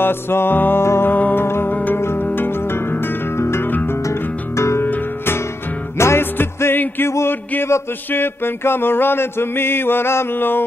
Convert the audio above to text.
A song. Nice to think you would give up the ship and come a running to me when I'm lonely.